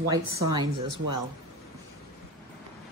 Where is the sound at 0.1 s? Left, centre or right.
Centre.